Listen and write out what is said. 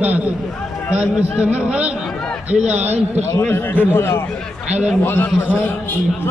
كان مستمرة إلى أن تخلص كلها على المخصصات.